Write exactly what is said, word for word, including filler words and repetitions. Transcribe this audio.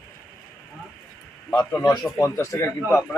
মাত্র নশো পঞ্চাশ টাকায় কিন্তু আপনারা।